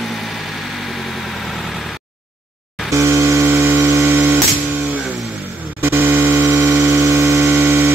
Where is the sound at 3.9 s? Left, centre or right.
Right.